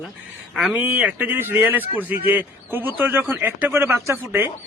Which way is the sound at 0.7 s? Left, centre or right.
Right.